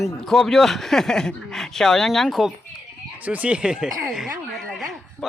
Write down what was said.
ครบอยู่ แขวยังครบ ซูซี่ ยังหมดละยัง บ